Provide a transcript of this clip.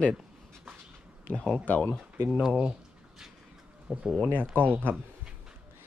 เด็ด นะของเก่าเนาะเป็นโน โอ้โหเนี่ยกล้องครับ